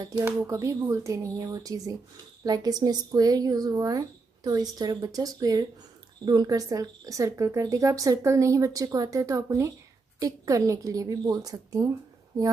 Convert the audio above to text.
जाती है और वो कभी भूलते नहीं हैं वो चीज़ें। लाइक इसमें स्क्वायर यूज़ हुआ है तो इस तरह बच्चा स्क्वायर ढूंढ कर सर्कल कर देगा। अब सर्कल नहीं बच्चे को आते हैं तो आप उन्हें टिक करने के लिए भी बोल सकती हैं। या।